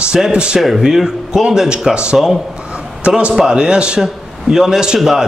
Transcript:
Sempre servir com dedicação, transparência e honestidade.